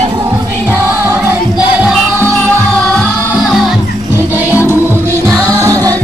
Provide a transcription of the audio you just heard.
ಹೂವಿನ ಹಂದರ, ಹೃದಯ ಹೂವಿನ.